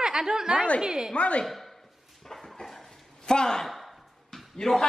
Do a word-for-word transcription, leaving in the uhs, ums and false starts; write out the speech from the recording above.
I don't Marley, like it. Marley. Fine. You don't have.